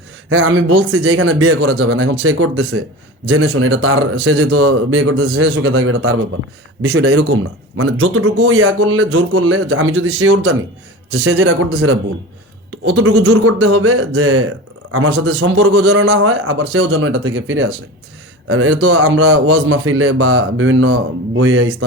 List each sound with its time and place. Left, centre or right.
0.3 s a man's voice: right